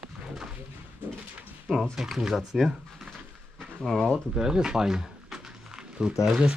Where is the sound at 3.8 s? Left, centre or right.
Centre.